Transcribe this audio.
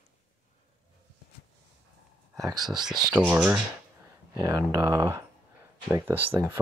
Access the store and make this thing.